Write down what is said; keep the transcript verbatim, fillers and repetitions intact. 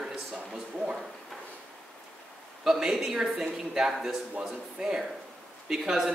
His son was born. But maybe you're thinking that this wasn't fair, because in